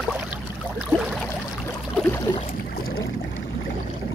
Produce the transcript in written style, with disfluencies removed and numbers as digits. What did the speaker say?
(no speech)